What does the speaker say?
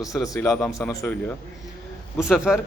Sırasıyla adam sana söylüyor. Bu sefer